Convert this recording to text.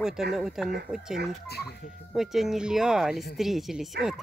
Вот она, вот она, вот они. Вот они ляли, встретились. Вот.